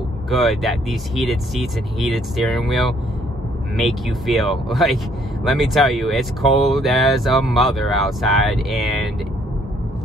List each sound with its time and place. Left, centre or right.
0.3 s speech: centre